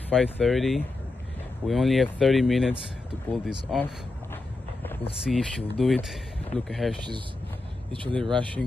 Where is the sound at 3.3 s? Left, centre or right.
Centre.